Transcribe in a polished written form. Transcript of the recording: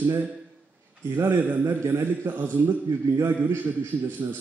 İhlal edenler genellikle azınlık bir dünya görüş ve düşüncesine.